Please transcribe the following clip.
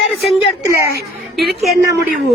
செஞ்ச இடத்துல இதுக்கு என்ன முடிவு?